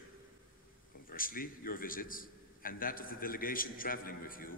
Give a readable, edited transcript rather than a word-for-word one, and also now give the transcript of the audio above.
Conversely, your visit and that of the delegation traveling with you.